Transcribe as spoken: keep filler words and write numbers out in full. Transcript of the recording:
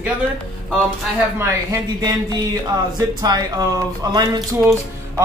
Together. Um, I have my handy dandy uh, zip tie of alignment tools.